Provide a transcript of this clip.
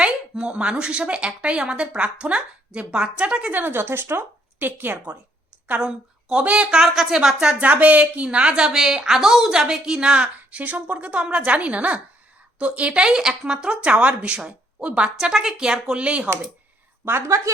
মানুষ হিসাবে একটাই আমাদের প্রার্থনা যে বাচ্চাটাকে যেন যথেষ্ট টেক কেয়ার করে, কারণ কবে কার কাছে বাচ্চা যাবে কি না যাবে, আদৌ যাবে কি না সে সম্পর্কে তো আমরা জানি না, না? তো এটাই একমাত্র চাওয়ার বিষয়, ওই বাচ্চাটাকে কেয়ার করলেই হবে, বাদ বাকি।